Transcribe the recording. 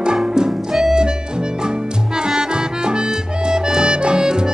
(no speech)